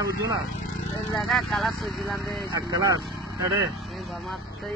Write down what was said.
Foijjó na? Leká ek kelas foijjílam de. Ek kelas? Eçé? Bormat. Toi